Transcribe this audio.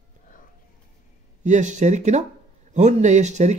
يشتركن، هن يشتركن.